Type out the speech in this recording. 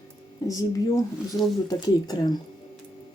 Зіб'ю, зроблю такий крем.